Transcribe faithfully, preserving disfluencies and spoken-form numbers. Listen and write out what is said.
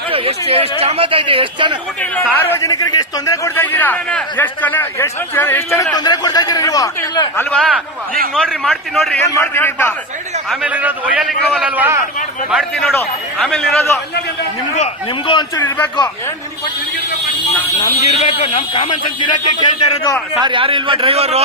ಎಷ್ಟು ಎಷ್ಟು ಚಾಮತ ಇದೆ, ಎಷ್ಟು ಜನ ಸಾರ್ವಜನಿಕರಿಗೆ ಎಷ್ಟು ತೊಂದರೆ ಕೊಡ್ತಾ ಇದ್ದೀರಾ, ಎಷ್ಟು ಜನ ಎಷ್ಟು ಜನ ಎಷ್ಟು ಜನ ತೊಂದರೆ ಕೊಡ್ತಾ ಇದ್ದೀರಾ ನೀವು ಅಲ್ವಾ? ಈಗ ನೋಡ್ರಿ, ಮಾಡ್ತೀನಿ ನೋಡ್ರಿ ಏನ್ ಮಾಡ್ತೀನಿ ಅಂತ. ಆಮೇಲೆ ಇರೋದು ಒಯ್ಯಲಿಕ್ಕೆ ಅಲ್ವಾ, ಮಾಡ್ತೀನಿ ನೋಡು. ಆಮೇಲೆ ಇರೋದು ನಿಮ್ಗೂ ನಿಮ್ಗೂ ಒಂಚೂರು ಇರ್ಬೇಕು, ನಮ್ಗಿರ್ಬೇಕು, ನಮ್ ಕಾಮನ್ ಸೆನ್ಸ್ ಇರಕ್ಕೆ ಕೇಳ್ತಾ ಇರೋದು. ಸರ್, ಯಾರು ಇಲ್ವಾ ಡ್ರೈವರು?